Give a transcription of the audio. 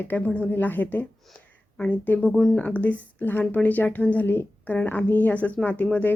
काय बनवलेलं आहे ते. आणि ते बघून अगदीच लहानपणीची आठवण झाली, कारण आम्हीही असंच मातीमध्ये.